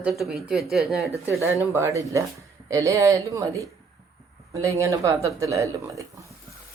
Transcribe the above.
ഇതിട്ട് പീച്ചി വെച്ച് കഴിഞ്ഞാൽ എടുത്തിടാനും പാടില്ല. ഇലയായാലും മതി, അല്ല ഇങ്ങനെ പാത്രത്തിലായാലും മതി.